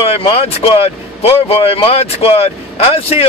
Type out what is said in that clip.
Mod Squad, 4 Boy Mod Squad. I see.